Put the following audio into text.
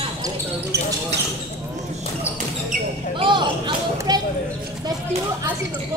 Oh, our friend Matthew asked you to go.